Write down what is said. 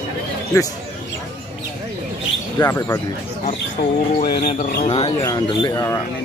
Nis. Ya apik berarti. Arep turu rene terus. Nah ya ndelik awak.